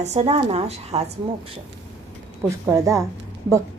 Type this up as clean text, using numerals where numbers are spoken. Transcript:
वासनानाश हाच मोक्ष. पुष्कळदा भक्ती.